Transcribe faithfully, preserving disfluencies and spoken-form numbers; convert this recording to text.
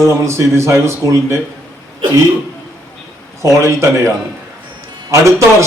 നമ്മൾ സീതി സാഹിബ് സ്കൂളിന്റെ ഈ ഹാളിൽ തന്നെയാണ്. അടുത്ത വർഷം.